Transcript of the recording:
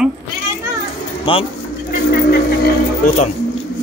Ma'am? Utang.